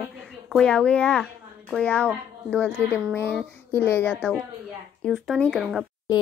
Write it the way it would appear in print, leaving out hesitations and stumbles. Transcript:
कोई आओगे या कोई आओ, दो हेल्थ किट मैं ही ले जाता हूँ, यूज़ तो नहीं करूँगा।